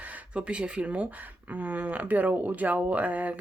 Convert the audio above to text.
W opisie filmu biorą udział.